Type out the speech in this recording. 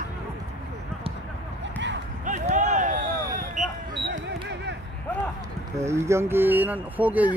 네, 이 경기는 호계.